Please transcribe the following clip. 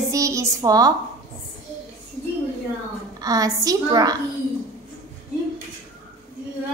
Z is for zebra. Zebra. Monkey.